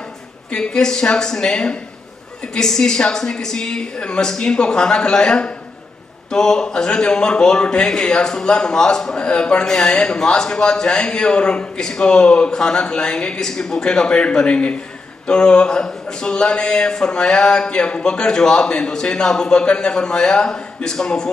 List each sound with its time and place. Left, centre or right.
0.5 s a man's voice: centre